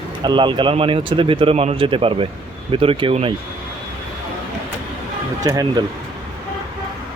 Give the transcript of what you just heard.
আর লাল colour মানে হচ্ছে যে ভিতরে মানুষ যেতে পারবে, ভিতরে কেউ নাই। হচ্ছে হ্যান্ডেল।